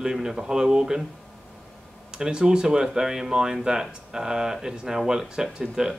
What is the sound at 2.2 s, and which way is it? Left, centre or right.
Speech, centre.